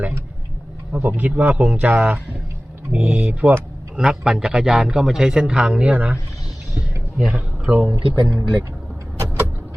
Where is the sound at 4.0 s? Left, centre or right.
Centre.